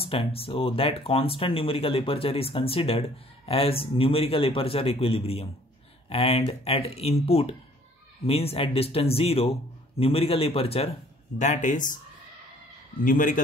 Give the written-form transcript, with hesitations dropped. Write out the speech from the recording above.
So that constant numerical aperture is considered as numerical aperture equilibrium. And at input, means at distance 0, numerical aperture, that is numerical